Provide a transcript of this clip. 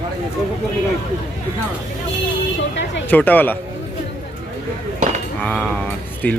छोटावाला. हां, स्टील.